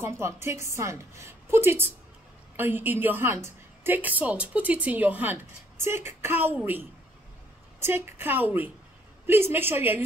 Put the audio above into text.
Compound, take sand, put it in your hand. Take salt, put it in your hand. Take cowrie. Take cowrie. Please make sure you are